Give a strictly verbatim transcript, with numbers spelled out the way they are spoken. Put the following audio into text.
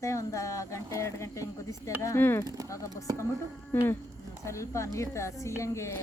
ಒಂದು ಗಂಟೆ ಎರಡು ಗಂಟೆ ಹಿಂಗೆ ಕುದಿಸಿದಾಗ ಹ್ಞೂ ಆವಾಗ ಬಸ್ಕೊಂಬಿಟ್ಟು ಹ್ಞೂ ಸ್ವಲ್ಪ ನೀರು ಸಿಹಿಯಂಗೆ.